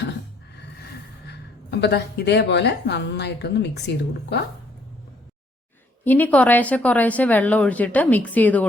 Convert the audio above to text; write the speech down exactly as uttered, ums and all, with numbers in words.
അപ്പോൾ ദാ ഇതേപോലെ നന്നായിട്ടൊന്ന് മിക്സ് ചെയ്ത് കൊടുക്കുക. ഇനി കുറേശ്ശെ കുറേശ്ശെ വെള്ളം ഒഴിച്ചിട്ട് മിക്സ് ചെയ്ത്.